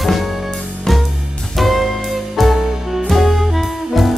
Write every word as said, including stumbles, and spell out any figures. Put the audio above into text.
(no speech)